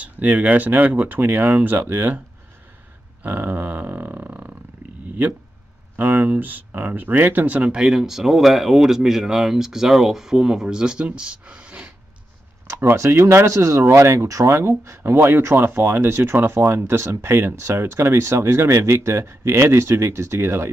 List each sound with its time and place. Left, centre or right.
0.0 s speech: right
3.3 s grunt: right
5.9 s speech: right
12.8 s speech: right